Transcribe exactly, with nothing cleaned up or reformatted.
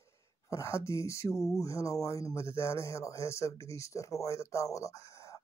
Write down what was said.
Farxaddii si uu u helo waa inuu madadaalo helo, heesa dhegeysto, riwaayada daawada.